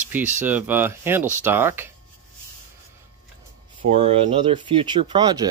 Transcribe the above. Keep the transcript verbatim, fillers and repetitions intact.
Piece of uh, handle stock for another future project.